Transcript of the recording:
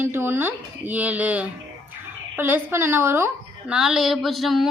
Into 1 7. இப்போ less பண்ண என்ன வரும்? 4 7 போச்சுன்னா 3.